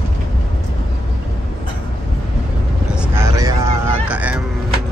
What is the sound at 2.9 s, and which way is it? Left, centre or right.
Vehicle, centre.